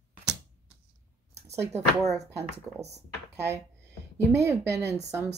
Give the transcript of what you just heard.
It's like the Four of Pentacles, okay? You may have been in some